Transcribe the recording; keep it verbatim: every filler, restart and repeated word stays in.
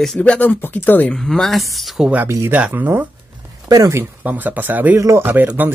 Le voy a dar un poquito de más jugabilidad, ¿no? Pero en fin, vamos a pasar a abrirlo, a ver dónde.